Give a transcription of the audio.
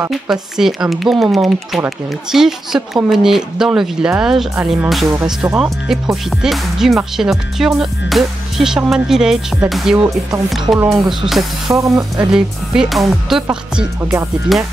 Où passer un bon moment pour l'apéritif, se promener dans le village, aller manger au restaurant et profiter du marché nocturne de Fisherman Village. La vidéo étant trop longue sous cette forme, elle est coupée en deux parties. Regardez bien.